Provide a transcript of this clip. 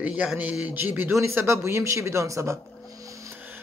يعني يجي بدون سبب ويمشي بدون سبب.